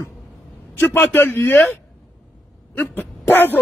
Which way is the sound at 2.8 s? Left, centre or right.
Left.